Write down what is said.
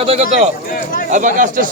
কত কত?